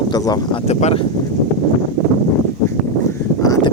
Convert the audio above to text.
Казав. А тепер.